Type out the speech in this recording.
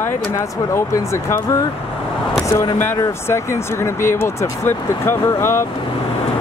And that's what opens the cover. So in a matter of seconds, you're going to be able to flip the cover up.